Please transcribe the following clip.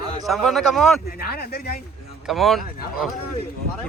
സംഭവം, come on come on.